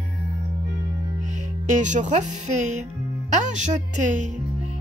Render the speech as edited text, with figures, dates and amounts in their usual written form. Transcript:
Et je refais un jeté.